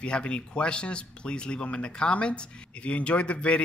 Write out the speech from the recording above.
If you have any questions, please leave them in the comments. If you enjoyed the video,